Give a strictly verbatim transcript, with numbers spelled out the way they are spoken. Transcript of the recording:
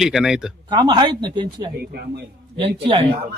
का नाही तर? काम आहेत ना, त्यांची आहेत, यांची आहे.